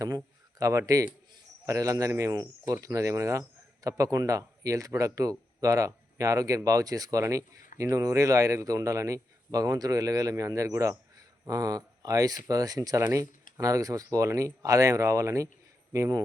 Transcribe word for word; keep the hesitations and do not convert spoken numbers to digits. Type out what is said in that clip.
కాబట్టి ప్రజలందరినీ మేము కోరుతున్నది ఏమనగా, తప్పకుండా ఈ హెల్త్ ప్రోడక్టు ద్వారా మీ ఆరోగ్యాన్ని బాగు చేసుకోవాలని, నిండు నూరేళ్ళు ఆయుర్వేదంతో ఉండాలని, భగవంతుడు ఎల్లవేళ మీ అందరికి కూడా ఆయుస్సు ప్రదర్శించాలని, అనారోగ్య సమస్య పోవాలని, ఆదాయం రావాలని మేము.